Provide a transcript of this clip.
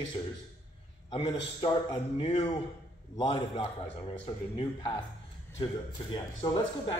I'm going to start a new line of Nachreisen. I'm going to start a new path to the end. So let's go back.